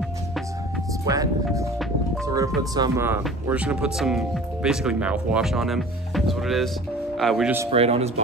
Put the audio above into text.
It's wet. So we're gonna put some, we're just gonna put some basically mouthwash on him, is what it is. We just sprayed on his body.